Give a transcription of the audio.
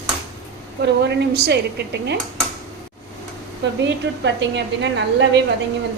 ஒரு நிமிஷம் இருக்கட்டுங்க. இப்போ பீட்ரூட் பார்த்திங்க அப்படின்னா நல்லாவே வதங்கி வந்து.